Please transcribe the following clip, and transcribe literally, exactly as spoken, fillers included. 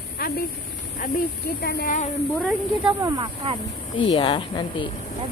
Habis habis kita lihat burung, kita mau makan. Iya, nanti.